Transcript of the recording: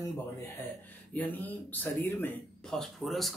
है, यानी शरीर में फास्फोरस।